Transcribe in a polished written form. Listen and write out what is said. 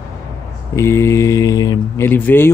E ele veio.